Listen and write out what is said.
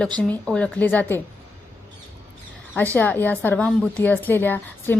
लक्ष्मी ओळखली जाते. अशा या सर्वांभूती असलेल्या श्री.